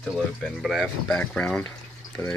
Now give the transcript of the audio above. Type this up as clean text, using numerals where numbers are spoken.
Still open, but I have the background that I